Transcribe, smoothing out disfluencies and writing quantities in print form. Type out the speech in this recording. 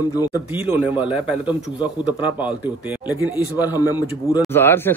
जो तब्दील होने वाला है। पहले तो हम चूजा खुद अपना पालते होते हैं, लेकिन इस बार हमें मजबूरन बाजार से।